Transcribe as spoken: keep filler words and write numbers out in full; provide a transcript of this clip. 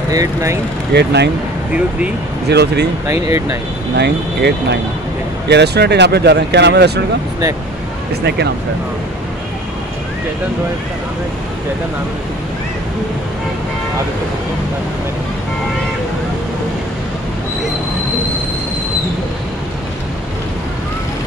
Eight nine eight nine zero three zero three nine eight nine nine eight nine. ये restaurant है जहाँ पे जा रहे हैं, क्या नाम है रेस्टोरेंट का? स्नैक। स्नैक के नाम से। हाँ, चेतन रॉय इसका नाम है, चेतन नाम है। आप इसको।